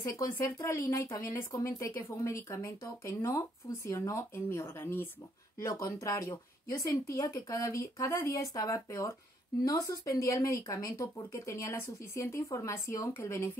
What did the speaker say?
Con sertralina y también les comenté que fue un medicamento que no funcionó en mi organismo. Lo contrario, yo sentía que cada día estaba peor. No suspendía el medicamento porque tenía la suficiente información que el beneficio.